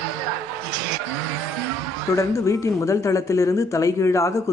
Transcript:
தொடர்ந்து வீட்டின் முதல் தளத்திலிருந்து தலைகீழாக.